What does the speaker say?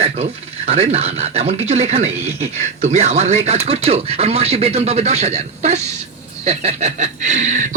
দেখো। আরে না না, তেমন কিছু লেখা নেই। তুমি আমার হয়ে কাজ করছো আর মাসে বেতন পাবে 10,000, ব্যাস।